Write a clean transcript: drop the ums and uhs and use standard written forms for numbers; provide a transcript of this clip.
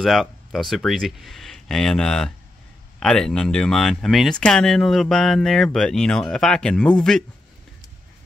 Out. That was super easy. And I didn't undo mine. I mean, it's kind of in a little bind there, but you know, if I can move it,